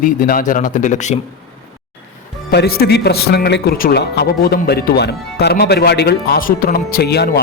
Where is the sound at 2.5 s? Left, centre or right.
Left.